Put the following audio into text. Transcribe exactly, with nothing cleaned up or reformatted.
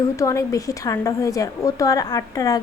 যেহেতু অনেক বেশি ঠান্ডা হয়ে যায়, ও তো আর আটটার আগে।